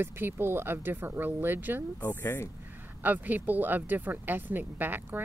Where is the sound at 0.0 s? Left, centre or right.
Right.